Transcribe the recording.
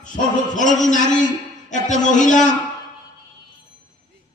ষোড়শী নারী, একটা মহিলা।